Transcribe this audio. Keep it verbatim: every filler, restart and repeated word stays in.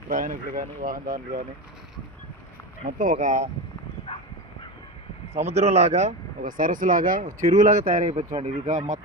ప్రయాణికులు కానీ వాహనదారులు కానీ మొత్తం ఒక సముద్రంలాగా, ఒక సరస్సులాగా, ఒక చెరువులాగా తయారైపోతుంది. ఇది మొత్తం.